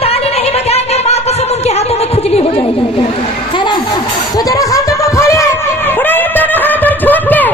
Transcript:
ताली नहीं बजाएंगे, माँ कसम उनके हाथों में खुजली हो जाएगी, है ना? तो जरा हाथों को खोलिए, उड़ाइए दोनों हाथ और झूम के।